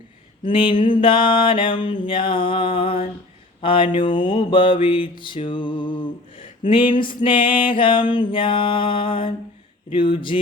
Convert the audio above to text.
നിന്ദാനം ഞാൻ അനുഭവിച്ചു, നിൻ സ്നേഹം ഞാൻ രുചി.